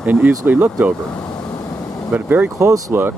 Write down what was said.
and easily looked over. But a very close look.